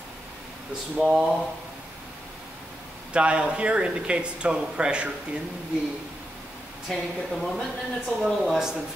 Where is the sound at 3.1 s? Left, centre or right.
Centre.